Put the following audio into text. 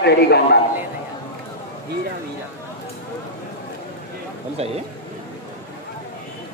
రెడీగా ఉన్నారు. తెలుసాయి.